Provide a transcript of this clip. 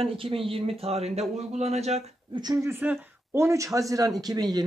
2020 tarihinde uygulanacak. Üçüncüsü 13 Haziran 2020.